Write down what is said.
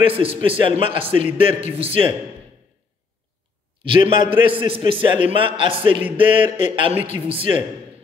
Spécialement à ces leaders kivutiens. Je m'adresse spécialement à ces leaders et amis kivutiens.